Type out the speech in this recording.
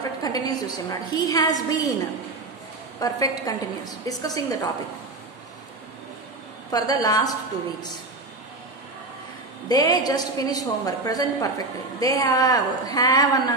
Perfect continuous use చేయమన్నాడు. He has been, perfect continuous, discussing the topic for the last 2 weeks. They just finish homework, present perfect. They have అన్నాం.